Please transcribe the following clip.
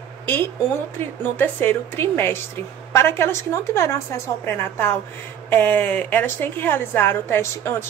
E um no terceiro trimestre. Para aquelas que não tiveram acesso ao pré-natal, elas têm que realizar o teste antes.